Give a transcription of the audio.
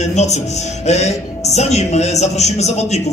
Nocy. Zanim zaprosimy zawodników,